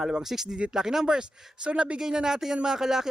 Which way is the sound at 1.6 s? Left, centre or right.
Right.